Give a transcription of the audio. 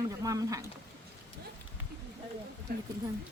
มันอยากมามันหัน มันกินเพิ่น